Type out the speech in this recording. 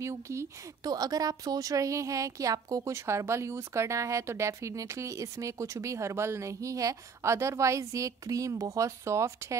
की। तो अगर आप सोच रहे हैं कि आपको कुछ हर्बल यूज़ करना है तो डेफिनेटली इसमें कुछ भी हर्बल नहीं है। अदरवाइज़ ये क्रीम बहुत सॉफ्ट है।